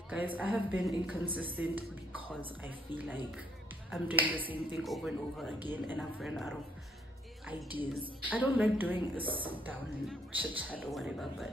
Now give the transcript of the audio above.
Guys, I have been inconsistent because I feel like I'm doing the same thing over and over again and I've run out of ideas. I don't like doing a sit down and chit chat or whatever, but